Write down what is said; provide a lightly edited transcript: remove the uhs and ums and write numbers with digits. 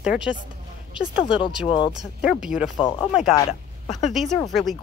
They're just a little jeweled. They're beautiful. Oh my God. These are really